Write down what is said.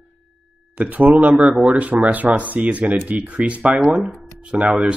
The total number of orders from restaurant C is going to decrease by 1. So now there's